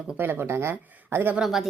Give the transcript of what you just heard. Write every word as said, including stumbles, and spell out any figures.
குப்பையில் போட்டாங்க. அதுக்கப்புறம் பார்த்தீங்கன்னா.